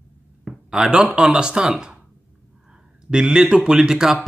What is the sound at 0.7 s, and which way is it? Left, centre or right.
Speech, centre.